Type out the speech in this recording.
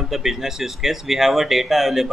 The business use case, we have a data available.